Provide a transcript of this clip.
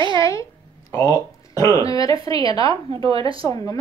Hej hej! Ja. Nu är det fredag och då är det sång och